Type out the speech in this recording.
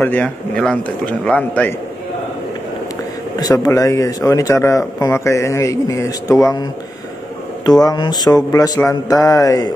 Berarti ya, ini lantai, tulisan lantai. Terus apa lagi guys? Oh, ini cara pemakaiannya kayak gini guys. Tuang Soblast lantai.